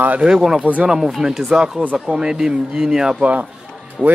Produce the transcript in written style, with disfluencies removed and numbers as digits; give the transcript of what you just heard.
The way unavyoziona movement zako za comedy mjini hapa.